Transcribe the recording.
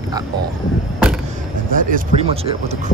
at all. And that is pretty much it with the